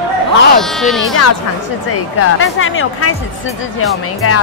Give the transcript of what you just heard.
好好吃，你一定要尝试这一个。但是还没有开始吃之前，我们应该要。